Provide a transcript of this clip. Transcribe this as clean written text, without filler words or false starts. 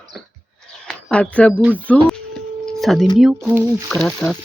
А це бузок. Садим білку, краса.